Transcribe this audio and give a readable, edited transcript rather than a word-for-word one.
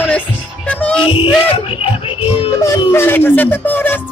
Bonus. Come on, Fred. Come on, Fred. I just hit the bonus.